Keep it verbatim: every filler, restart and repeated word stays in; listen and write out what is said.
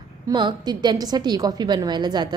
मग ती त्यांच्यासाठी कॉफी बनवायला जात.